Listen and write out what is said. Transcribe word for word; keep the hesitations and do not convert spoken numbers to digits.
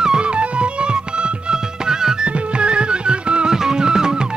(no speech)